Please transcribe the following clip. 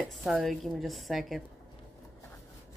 So give me just a second.